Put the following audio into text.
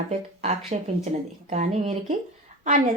ఆక్షేపించినది. కానీ వీరికి అన్యథ.